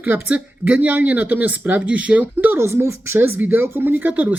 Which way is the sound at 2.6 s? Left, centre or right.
Right.